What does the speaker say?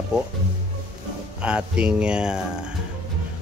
Po ang ating.